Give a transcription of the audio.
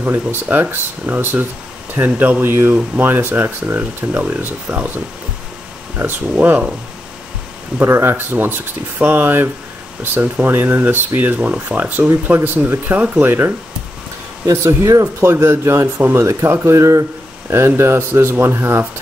20 plus x. Now this is 10w minus x, and there's a 10w, there's 1,000 as well. But our x is 165, 720, and then the speed is 105. So if we plug this into the calculator, yeah, so here I've plugged that giant formula in the calculator, and so there's 1/2.